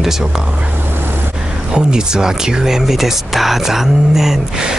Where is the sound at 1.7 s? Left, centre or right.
Centre.